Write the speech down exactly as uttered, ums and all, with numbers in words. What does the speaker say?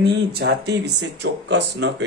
જાતિ વિશે ચોક્કસ ન કહી.